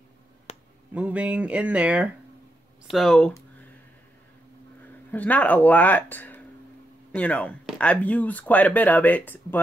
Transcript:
Moving in there. So there's not a lot, you know, I've used quite a bit of it, but.